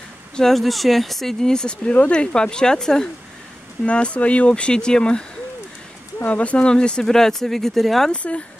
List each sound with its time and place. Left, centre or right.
0.4 s speech: centre
3.8 s speech: left
6.2 s speech: left; by 8.1 s centre
8.1 s speech: left